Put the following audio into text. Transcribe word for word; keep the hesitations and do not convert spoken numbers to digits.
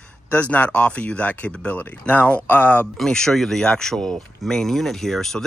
does not offer you that capability. Now, uh, let me show you the actual main unit here. So